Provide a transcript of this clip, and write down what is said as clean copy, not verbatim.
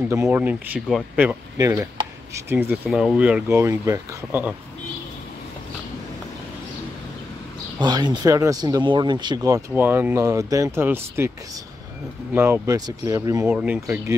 In the morning she got Peva. No. She thinks that now we are going back. In fairness, in the morning she got one dental stick. Now basically every morning I give.